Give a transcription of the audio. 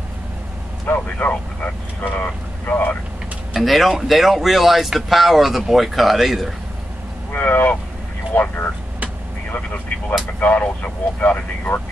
No, they don't, and that's odd. And they don't realize the power of the boycott either. Well, you wonder. You look at those people at McDonald's that walked out of New York.